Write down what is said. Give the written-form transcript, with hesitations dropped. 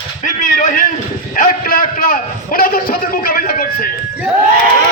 BP রহিম একলা একলা ওনাদের সাথে মোকাবিলা করছে।